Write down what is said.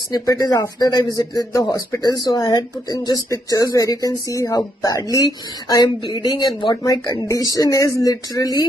Snippet is after I visited the hospital, so I had put in just pictures where you can see how badly I am bleeding and what my condition is literally.